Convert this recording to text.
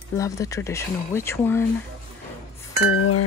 Love the traditional witch one for